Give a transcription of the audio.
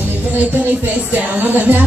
Billy, Billy, face down on the.